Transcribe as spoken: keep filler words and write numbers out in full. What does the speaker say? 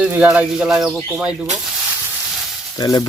দুই বিঘা আড়াই বিঘা লাগাবো, কমাই দেবো। তাহলে।